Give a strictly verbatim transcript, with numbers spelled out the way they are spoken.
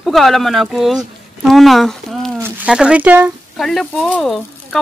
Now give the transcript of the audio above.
ఉప్పు కావాలమ్మా నాకు. అవునా? ఎక్కడ పెట్టా? కళ్ళుప్పు.